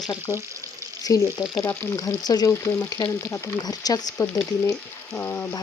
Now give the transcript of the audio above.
सारखं फील येतं. तर आपण घरचं जेवतो आहे म्हटल्यानंतर आपण घरच्याच पद्धतीने.